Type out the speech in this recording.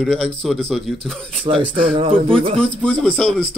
I saw this on YouTube. Sly Stone and But Bootsy was telling the story.